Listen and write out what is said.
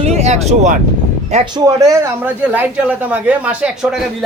100 watt, 100 ওয়াটের আমরা যে লাইট চালাতাম আগে, মাসে 100 টাকা বিল।